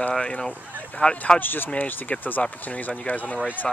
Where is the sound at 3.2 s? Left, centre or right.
Centre.